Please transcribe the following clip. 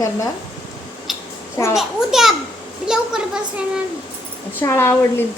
करणार शाळा? उद्या लवकर बस येणार. शाळा आवडली.